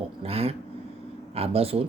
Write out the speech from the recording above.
6 นะ เบอร์ 0